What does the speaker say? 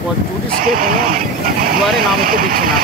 টুরিস্টকে কোনো দুয়ারে নামতে দিচ্ছে না।